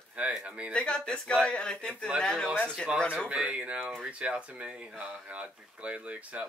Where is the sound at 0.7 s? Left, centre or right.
Centre.